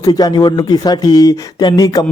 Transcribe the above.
संस्थेच्या निवडणुकीसाठी त्यांनी.